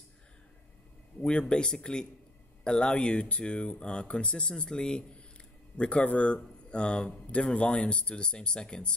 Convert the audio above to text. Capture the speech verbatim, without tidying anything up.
We basically allow you to uh, consistently recover uh, different volumes to the same seconds.